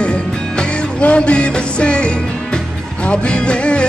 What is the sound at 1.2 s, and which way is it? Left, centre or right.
Music, centre.